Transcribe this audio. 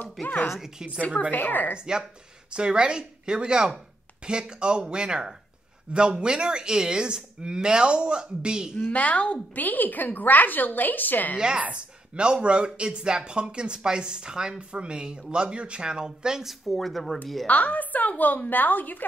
Because it keeps super fair. everybody honest. Yep. So you ready? Here we go. Pick a winner. The winner is Mel B. Mel B, congratulations. Yes. Mel wrote, "It's that pumpkin spice time for me. Love your channel. Thanks for the review." Awesome. Well, Mel, you've got